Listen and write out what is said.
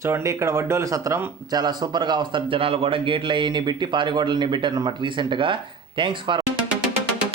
చూడండి, ఇక్కడ వడ్డోలు సత్రం చాలా సూపర్గా వస్తారు జనాలు కూడా. గేట్లు అవన్నీ పెట్టి పారిగోడలని పెట్టారు అనమాట రీసెంట్గా. Thanks for.